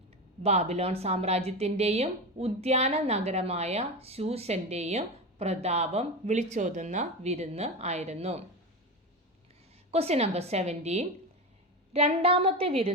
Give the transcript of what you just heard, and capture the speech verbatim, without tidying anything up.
Babylon സാമ്രാജ്യത്തിന്റെയും ഉദ്യാന നഗരമായ ശൂശന്റെയും പ്രതാപം വിളിച്ചോതുന്ന വിരുന്ന് ആയിരുന്നു. Question number seventeen. രണ്ടാമത്തെ വിരുന്ന്.